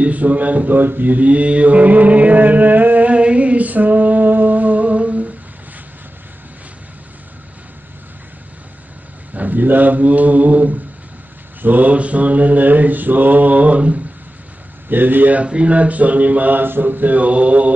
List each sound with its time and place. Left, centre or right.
0.0 s mantra: right
3.1 s a sound: right
9.3 s speech: right
11.9 s mantra: right
14.9 s speech: right
15.3 s mantra: right